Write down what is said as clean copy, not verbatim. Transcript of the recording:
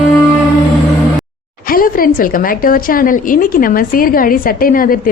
Hello friends, welcome back to our channel. இன்னைக்கு நம்ம சீர்காழி சட்டைநாதர்